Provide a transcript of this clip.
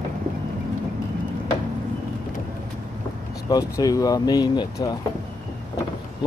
It's supposed to mean that.